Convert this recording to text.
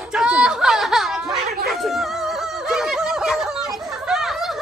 चल।